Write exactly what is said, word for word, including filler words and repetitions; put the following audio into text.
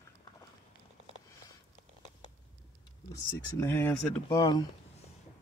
Six and a halves at the bottom.